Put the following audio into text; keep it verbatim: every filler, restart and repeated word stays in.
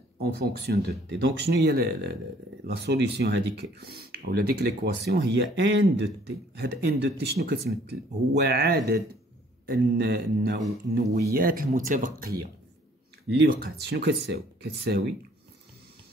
En fonction de t. Donc شنو هي la solution هذيك ولا ديك l'équation؟ هي N de t. هاد N de t شنو كتمثل؟ هو عدد النويات المتبقية اللي بقات. شنو كتساوي؟ كتساوي.